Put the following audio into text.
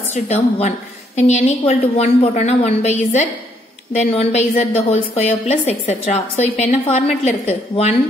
Term 1. Then n equal to 1 போட்டோம்னா 1 by z, then 1 by z the whole square plus etc. So இப்போ என்ன ஃபார்மேட்ல இருக்கு? 1.